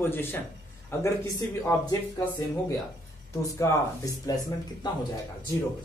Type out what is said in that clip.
Position अगर किसी भी ऑब्जेक्ट का सेम हो गया तो उसका डिस्प्लेसमेंट कितना हो जाएगा, जीरो।